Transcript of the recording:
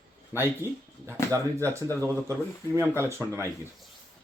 Nike, যারা নিতে যাচ্ছেন তারা যোগাযোগ করবেন। প্রিমিয়াম কালেকশনটা নাইকির।